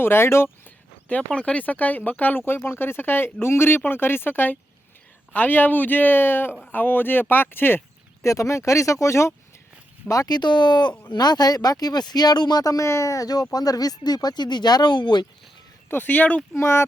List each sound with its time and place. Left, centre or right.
0.0 s speech: left
1.0 s speech: centre
8.2 s speech: left
10.1 s speech: left
11.1 s speech: left
15.9 s speech: left
16.6 s speech: left